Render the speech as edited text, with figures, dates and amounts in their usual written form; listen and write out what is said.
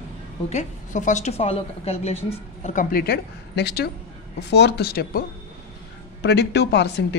Okay, so first follow calculations are completed. Next fourth step, predictive parsing.